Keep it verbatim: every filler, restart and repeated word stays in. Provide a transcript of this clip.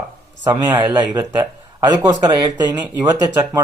ಸಮಯ ಎಲ್ಲ ಇರುತ್ತೆ. ಅದಕ್ಕೋಸ್ಕರ ಹೇಳ್ತಾ ಇದೀನಿ, ಇವತ್ತೇ ಚೆಕ್.